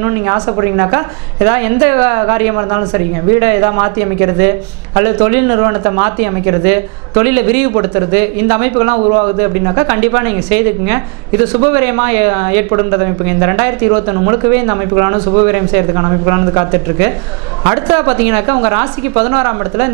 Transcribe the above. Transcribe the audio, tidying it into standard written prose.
நீங்கள் ஆசைப்படுறீங்கனாக்கா ஏதாவது எந்த காரியமாக இருந்தாலும் சரிங்க, வீடை ஏதாவது மாற்றி அமைக்கிறது அல்லது தொழில் நிறுவனத்தை மாற்றி அமைக்கிறது, தொழிலை விரிவுபடுத்துறது, இந்த அமைப்புகள்லாம் உருவாகுது அப்படின்னாக்கா கண்டிப்பாக நீங்கள் செய்துக்குங்க. இது சுபவிரயமாக ஏற்படுன்றது அமைப்புங்க. இந்த 2021 முழுக்கவே இந்த அமைப்புகளான சுபவிரயம் செய்கிறதுக்கான அமைப்புகளானது காத்துட்ருக்கு. அடுத்ததாக பார்த்தீங்கன்னாக்கா உங்கள் ராசிக்கு 11ஆம் இடத்துல.